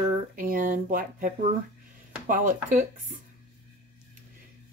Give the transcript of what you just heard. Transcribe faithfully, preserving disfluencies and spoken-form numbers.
And black pepper while it cooks.